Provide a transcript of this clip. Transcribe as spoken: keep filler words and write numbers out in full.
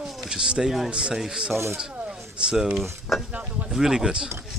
which is stable, safe, solid. So really good.